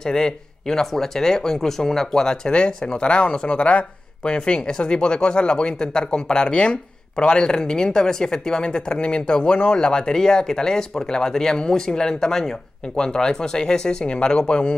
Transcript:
HD y una Full HD o incluso en una Quad HD, ¿se notará o no se notará? Pues en fin, esos tipos de cosas las voy a intentar comparar bien, probar el rendimiento, a ver si efectivamente este rendimiento es bueno, la batería, qué tal es, porque la batería es muy similar en tamaño en cuanto al iPhone 6S, sin embargo, pues un